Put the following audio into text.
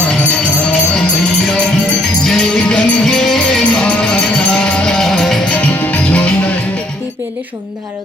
দেখতেই পেলে সন্ধ্যা।